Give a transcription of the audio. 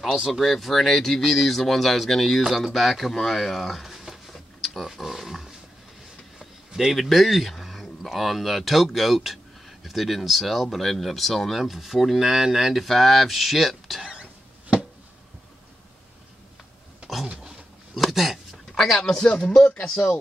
Also great for an ATV. These are the ones I was going to use on the back of my David B. on the Tote Gote if they didn't sell, but I ended up selling them for $49.95 shipped. Oh, look at that. I got myself a book I sold.